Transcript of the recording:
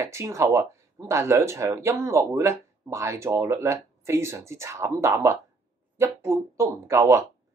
天后啊。咁但係兩場音樂會咧賣座率咧非常之慘淡啊，一半都唔夠啊！